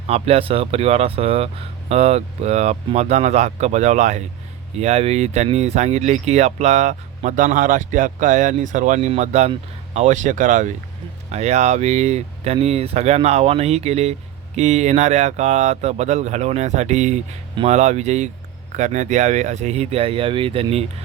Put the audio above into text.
आपल्या सहपरिवारासह मतदानाचा हक्क बजावला आहे. यावेळी त्यांनी सांगितले की आपला मतदान हा राष्ट्रीय हक्क आहे आणि सर्वांनी मतदान अवश्य करावे. यावेळी त्यांनी सगळ्यांना आवाहनही केले की येणाऱ्या काळात बदल घडवण्यासाठी मला विजयी करण्यात यावे, असेही यावेळी त्यांनी.